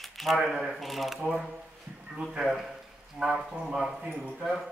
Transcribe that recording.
Marele reformator Luther, Martin Luther.